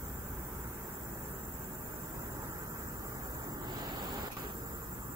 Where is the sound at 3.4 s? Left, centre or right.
Right.